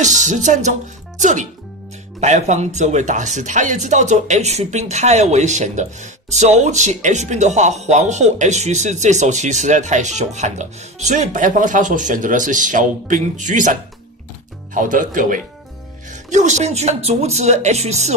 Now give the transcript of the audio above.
实战中，这里白方这位大师他也知道走 H 兵太危险了，走起 H 兵的话，皇后 H4这手棋实在太凶悍了，所以白方他所选择的是小兵 G3。好的，各位，用小兵 G3 阻止了 H4。